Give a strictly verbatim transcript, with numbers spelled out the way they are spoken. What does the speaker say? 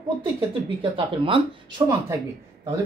প্রত্যেক ক্ষেত্রে বিক্রিয়া তাপের মান সমান থাকবে। তাহলে।